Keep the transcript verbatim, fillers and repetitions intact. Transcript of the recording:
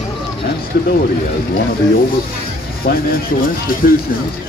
And stability as one of the oldest financial institutions.